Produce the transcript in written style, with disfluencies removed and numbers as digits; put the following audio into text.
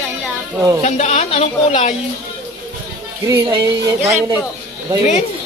Oh. 100? Anong kulay? Green ay violet. Green?